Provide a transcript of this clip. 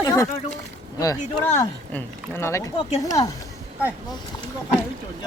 No.